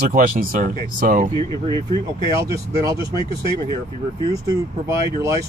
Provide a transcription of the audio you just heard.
Questions, sir. Okay. So okay, I'll just make a statement here. If you refuse to provide your license.